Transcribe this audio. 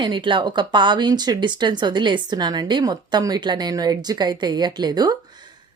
నేను ఇట్లా ఒక పావు ఇంచ్ డిస్టెన్స్ వదిలేస్తున్నానండి. మొత్తం ఇట్లా నేను ఎడ్జ్కి అయితే వేయట్లేదు.